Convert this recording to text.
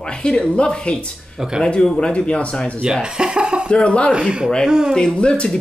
I hate it, love hate. Okay. When I do Beyond Science is that there are a lot of people, right? They live to